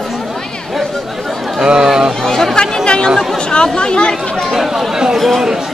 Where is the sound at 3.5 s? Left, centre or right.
Left.